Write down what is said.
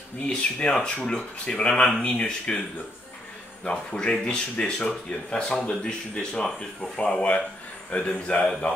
Lui, il est soudé en dessous là. C'est vraiment minuscule là. Donc, il faut que j'aille dessouder ça. Il y a une façon de dessouder ça en plus pour ne pas avoir de misère. Donc,